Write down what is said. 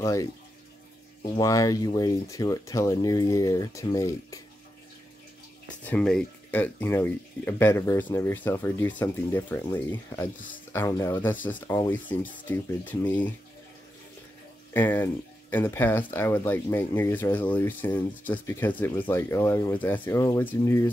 Like, why are you waiting till a new year to make a, you know, a better version of yourself or do something differently? I don't know. That's just always seems stupid to me. And in the past, I would like make New Year's resolutions just because it was like, oh, everyone's asking, oh, what's your New Year's